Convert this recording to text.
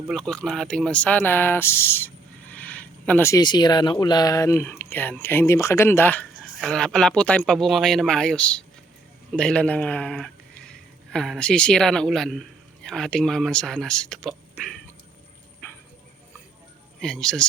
Bulaklak ng ating mansanas na nasisira ng ulan. Yan. Kaya hindi makaganda. Wala po tayong pabunga ngayon na maayos. Dahil ng nasisira ng ulan yung ating mga mansanas. Ito po. Yan, yung.